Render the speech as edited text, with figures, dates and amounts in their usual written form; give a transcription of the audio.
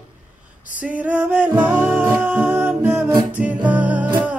සිර වෙලා නැවතිලා.